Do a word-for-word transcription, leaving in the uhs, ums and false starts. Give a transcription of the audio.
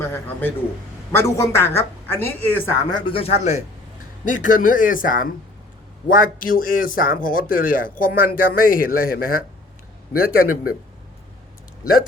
มาทำให้ดู มาดูความต่างครับ อันนี้ เอ สาม นะฮะดูชัดๆเลย นี่คือเนื้อ เอ สาม วากิว เอ สาม ของออสเตรเลีย ความมันจะไม่เห็นเลยเห็นไหมฮะ เนื้อจะหนึบๆ และ